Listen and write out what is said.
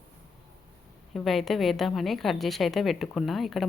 ఇవైతే వేద్దామని కట్ చేసి అయితే పెట్టుకున్నా. ఇక్కడ.